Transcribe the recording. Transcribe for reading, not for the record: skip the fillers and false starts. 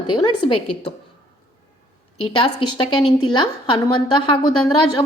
ನಡೆಸಬೇಕಿತ್ತು. ಈ ಟಾಸ್ಕ್ ಇಷ್ಟಕ್ಕೆ ನಿಂತಿಲ್ಲ. ಹನುಮಂತ ಹಾಗೂ ಧನರಾಜ್.